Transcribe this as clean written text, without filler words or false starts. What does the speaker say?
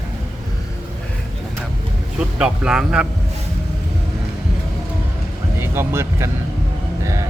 นะครับ ชุด drop หลังครับ วันนี้ก็มืดกันแต่